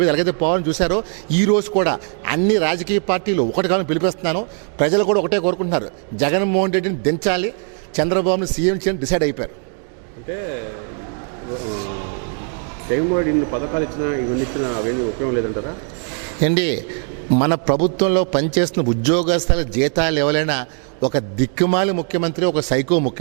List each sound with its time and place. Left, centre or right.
0.0 s speech: centre